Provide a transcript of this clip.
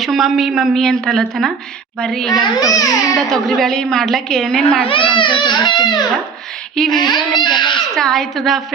Mummy mummy ಅಂತಲತನ. ಬರ್ರಿ, ಈಗ ತೊಗರಿಲಿಂದ ತೊಗರಿ ಬ್ಯಾಳೆ ಮಾಡ್ಲಕ್ಕೆ ಏನೇನು ಮಾಡ್ತಾರೆ ಅಂತ ಹೇಳಿ ತೋರಿಸ್ತೀನಿ ನಿಮ್ಗೆ. ಈ ವಿಡಿಯೋ ನಿಮಗೆಲ್ಲ ಇಷ್ಟ ಆಯ್ತದ.